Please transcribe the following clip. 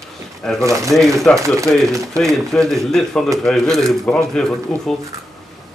En vanaf 89 tot 2022 lid van de vrijwillige brandweer van Oeffelt.